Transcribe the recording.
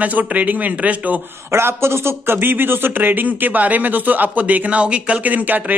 जिसको ट्रेडिंग में इंटरेस्ट हो। और आपको दोस्तों कभी भी दोस्तों ट्रेडिंग के बारे में दोस्तों आपको देखना होगी कल के दिन क्या ट्रेड।